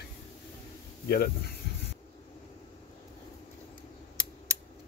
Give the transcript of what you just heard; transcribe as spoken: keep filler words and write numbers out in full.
Get it.